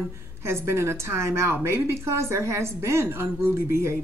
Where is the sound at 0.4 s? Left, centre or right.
Right.